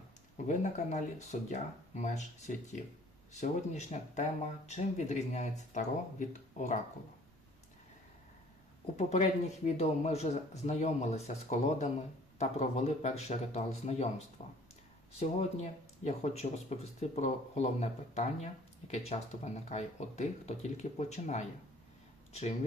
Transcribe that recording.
Ви на каналі Суддя Меж Світів. Сьогоднішня тема: чим відрізняється таро від оракула. У попередніх відео ми вже знайомилися з колодами та провели перший ритуал знайомства. Сьогодні я хочу розповісти про головне питання, яке часто виникає у тих, хто тільки починає. Чим